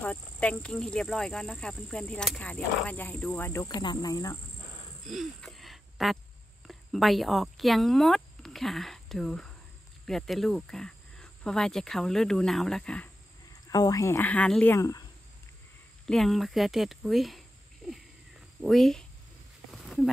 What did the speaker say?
ขอแต่งกิ่งให้เรียบร้อยก่อนนะคะ เพื่อนๆที่รักค่ะ เดี๋ยวแม่บ้านจะให้ดูว่าดกขนาดไหนเนาะ ตัดใบออกเกลี้ยงหมดค่ะ ดู เหลือแต่ลูกค่ะ เพราะว่าจะเข้าฤดูหนาวแล้วค่ะ เอาให้อาหารเลี้ยงมะเขือเทศ อุ้ย อุ้ย